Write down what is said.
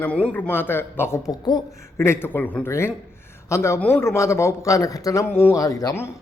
3 மாத வகுப்புக்கு இணைத்துக் கொள்கின்றேன். அந்த 3 மாத வகுப்புக்கான கட்டணம் 3000.